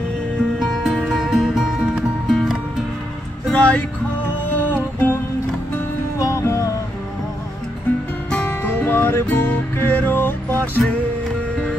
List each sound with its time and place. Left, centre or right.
0.6 s music: centre
3.5 s music: centre
6.1 s music: left
8.3 s music: centre
8.6 s music: left